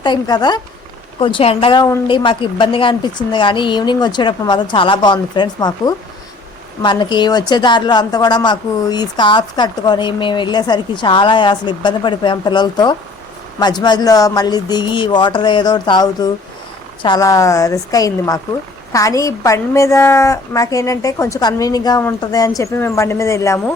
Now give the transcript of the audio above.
Time కదా, కొంచెం ఎండగా ఉండి మాకు ఇబ్బందిగా అనిపించింది. కానీ ఈవినింగ్ వచ్చేటప్పుడు మాత్రం చాలా బాగుంది ఫ్రెండ్స్. మాకు మనకి వచ్చే దారిలో అంతా కూడా మాకు ఈ స్కార్ఫ్స్ కట్టుకొని మేము వెళ్ళేసరికి చాలా అసలు ఇబ్బంది పడిపోయాం పిల్లలతో. మధ్య మధ్యలో మళ్ళీ దిగి వాటర్ ఏదో ఒకటి తాగుతూ చాలా రిస్క్ అయింది మాకు. కానీ బండి మీద మాకేంటంటే కొంచెం కన్వీనియంట్గా ఉంటుంది అని చెప్పి మేము బండి మీద వెళ్ళాము.